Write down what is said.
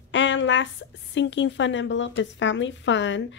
And last sinking fund envelope is Family Fun.